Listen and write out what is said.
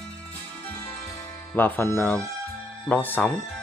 Và phần đo sóng.